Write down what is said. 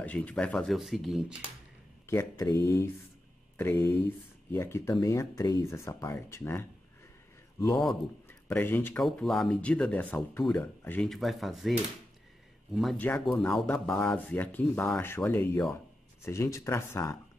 A gente vai fazer o seguinte, que é 3, 3, e aqui também é 3 essa parte, né? Logo, para a gente calcular a medida dessa altura, a gente vai fazer uma diagonal da base aqui embaixo, olha aí, ó. Se a gente traçar